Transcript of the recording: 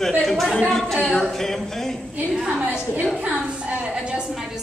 That But what about contribute to your campaign. Income adjustment I just